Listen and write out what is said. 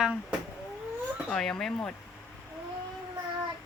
ง อ๋อ ยังไม่หมด